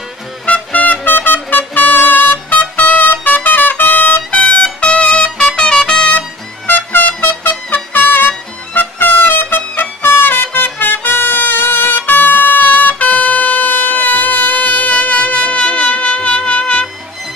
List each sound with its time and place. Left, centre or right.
0.5 s music: left
1.0 s trumpet: left
5.6 s music: centre
6.9 s music: left